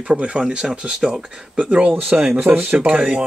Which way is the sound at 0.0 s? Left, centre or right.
Right.